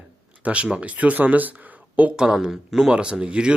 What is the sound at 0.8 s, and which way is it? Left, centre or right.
Speech, right.